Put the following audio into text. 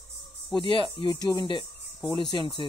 പുതിയ യൂട്യൂബിന്റെ പോളിസി അനുസരിച്ച്.